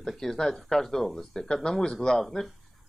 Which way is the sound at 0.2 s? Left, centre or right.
Centre.